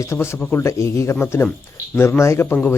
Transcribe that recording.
ക്രൈസ്തവ സഭകളുടെ ഏകീകരണത്തിനും നിർണായക പങ്ക്.